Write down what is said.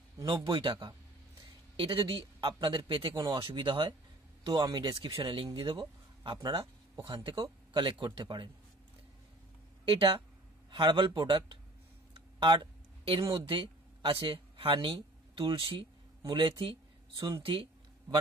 90 টাকা। এটা যদি আপনাদের পেতে কোনো অসুবিধা হয় তো আমি ডেসক্রিপশনে লিঙ্ক দিয়ে দেবো, আপনারা ওখান থেকেও কালেক্ট করতে পারেন। এটা হার্বাল প্রোডাক্ট, আর এর মধ্যে আছে হানি, তুলসী, মুলেথি, সুন্থি।